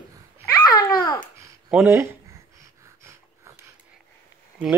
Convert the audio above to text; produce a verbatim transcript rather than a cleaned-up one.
Onu. O ne? Ne?